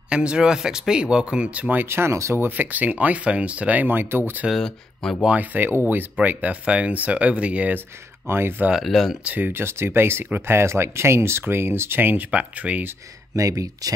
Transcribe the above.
M0FXB, welcome to my channel. So we're fixing iPhones today. My daughter, my wife, they always break their phones. So over the years, I've learnt to just do basic repairs like change screens, change batteries, maybe